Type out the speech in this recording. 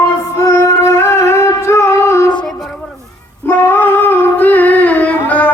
ছেড়ে চল মদিনা।